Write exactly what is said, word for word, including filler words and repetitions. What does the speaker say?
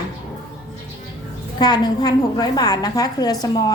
ค่ะ หนึ่งพันหกร้อย บาทนะคะ เครือสมอ